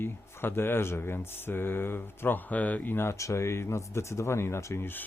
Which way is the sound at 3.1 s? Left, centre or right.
Left.